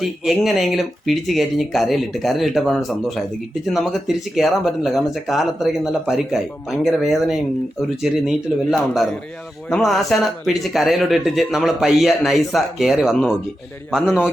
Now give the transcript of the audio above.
എങ്ങനെയെങ്കിലും പിടിച്ച് കയറ്റി കരയിലിട്ടപ്പോഴാണ് ഒരു സന്തോഷമായത്. കിട്ടിച്ച് നമുക്ക് തിരിച്ച് കയറാൻ പറ്റുന്നില്ല. കാരണം വെച്ചാൽ കാലത്രയ്ക്ക് നല്ല പരിക്കായി, ഭയങ്കര വേദനയും ഒരു ചെറിയ നീറ്റലും എല്ലാം ഉണ്ടായിരുന്നു. നമ്മൾ ആശാനെ പിടിച്ച് കരയിലോട്ട് ഇട്ടിച്ച് നമ്മൾ പയ്യെ നൈസ കയറി വന്നു നോക്കി.